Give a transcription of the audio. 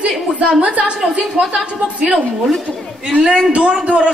Zan muan chang hre lo zing thawn chang hre bawk si lo maw lutuk. Inleng duar duar.